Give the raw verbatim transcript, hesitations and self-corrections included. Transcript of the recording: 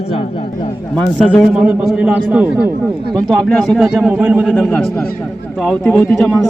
माणसाजवळ माणूस बसलेला असतो, पण तो आपल्या स्वतःच्या मोबाईलमध्ये दंग असतो. तो अवतीभोवतीच्या माणसा.